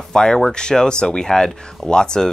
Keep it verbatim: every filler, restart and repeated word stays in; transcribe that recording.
Fireworks show, so we had lots of